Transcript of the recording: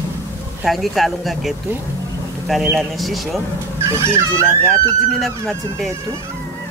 Tangi Kalunga ketu, tukalela neshisho, tweku indila ngaa tu dimine po omatimba etu.